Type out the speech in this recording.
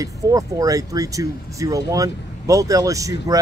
448-3201. Both LSU grads.